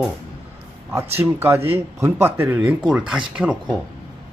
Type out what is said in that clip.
아침까지 번배터리를 왼꼴을 다 시켜놓고.